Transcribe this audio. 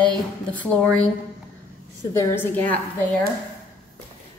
The flooring, so there is a gap there.